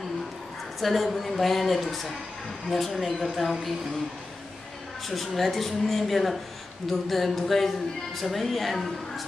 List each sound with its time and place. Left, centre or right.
0.7 s a woman's voice: centre
5.0 s a woman's voice: centre